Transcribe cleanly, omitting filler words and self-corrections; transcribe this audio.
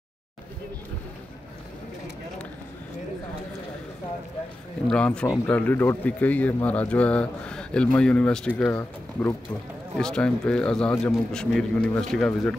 Imran from travelry.pk। ये हमारा जो है इल्मा यूनिवर्सिटी का ग्रुप इस टाइम पे आज़ाद जम्मू कश्मीर यूनिवर्सिटी का विज़िट।